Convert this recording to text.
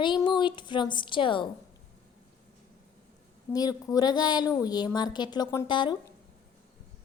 Remove it from stove. మీరు కూరగాయలు ఏ మార్కెట్లో కొంటారు?